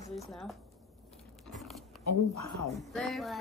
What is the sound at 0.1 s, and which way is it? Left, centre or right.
Music, centre.